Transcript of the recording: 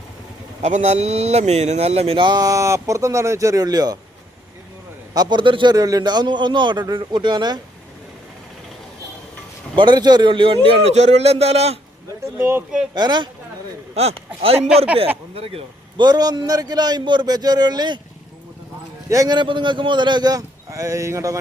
അപ്പൊ നല്ല മീൻ, നല്ല മീൻ. ആ അപ്പുറത്തെന്താണ്, ചെറിയ ഉള്ളിയോ? അപ്പുറത്തൊരു ചെറിയ ഉള്ളി ഉണ്ട്. ഒന്ന് ഒന്ന് നോക്കട്ടെ കുട്ടിയാനെ. ഇവിടെ ഒരു ചെറിയ ഉള്ളി വണ്ടിയുണ്ട്. ചെറിയ ഉള്ളി എന്തായാലാ? ഏനാ? ആ 50 റുപ്യ. വെറും 1.5 കിലോ 50 റുപ്യ ചെറിയ ഉള്ളി. എങ്ങനെ ഇപ്പൊ നിങ്ങൾക്ക് മുതലാക്കുക? ഇങ്ങോട്ടോ.